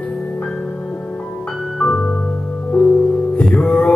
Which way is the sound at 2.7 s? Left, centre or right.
Left.